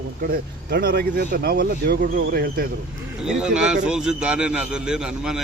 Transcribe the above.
ಒಂದ್ ಕಡೆ ಕಾರಣರಾಗಿದೆ ಅಂತ ನಾವೆಲ್ಲ ದೇವೇಗೌಡರು ಅವರೇ ಹೇಳ್ತಾ ಇದ್ರು. ಅಲ್ಲೆಲ್ಲ ನಾನು ಸೋಲ್ಸಿದ್ದಾನೇನೆ, ಅದರಲ್ಲಿ ಏನು ಅನುಮಾನ.